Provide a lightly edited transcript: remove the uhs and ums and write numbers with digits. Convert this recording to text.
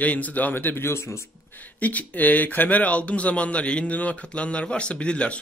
Yayınınıza devam edebiliyorsunuz. İlk kamera aldığım zamanlar yayınlarıma katılanlar varsa bilirler.